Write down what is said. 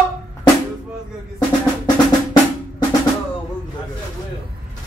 We were supposed to go get some salad. Oh, I said Will.